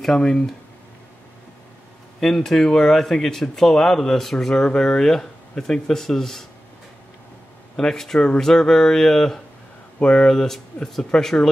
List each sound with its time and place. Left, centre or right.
0.0 s speech: centre
2.1 s speech: centre
7.7 s speech: centre